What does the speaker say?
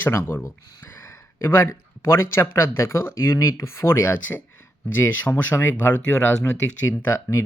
আলোচনা করব। এবার পরের চ্যাপ্টার দেখো, ইউনিট 4-এ আছে যে সমসাময়িক ভারতীয় রাজনৈতিক চিন্তা।